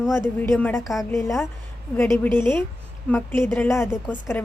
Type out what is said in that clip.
ಅದು ವೀಡಿಯೋ ಮಾಡೋಕ್ಕಾಗಲಿಲ್ಲ, ಗಡಿಬಿಡಿಲಿ ಮಕ್ಕಳಿದ್ರಲ್ಲ, ಅದಕ್ಕೋಸ್ಕರ.